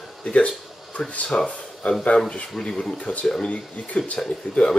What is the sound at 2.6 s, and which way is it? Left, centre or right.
Speech, left.